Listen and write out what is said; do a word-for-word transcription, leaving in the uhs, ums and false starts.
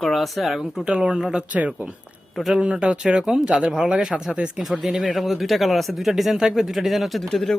করা আছে। আর এবং টোটাল ওড়নাটা হচ্ছে এরকম, টোটাল ওড়নাটা হচ্ছে এরকম। যাদের ভালো লাগে সাথে সাথে স্ক্রিনশট দিয়ে নেবেন। এটার মধ্যে দুইটা কালার আছে, দুইটা ডিজাইন থাকবে, দুইটা ডিজাইন হচ্ছে দুটো দুটো।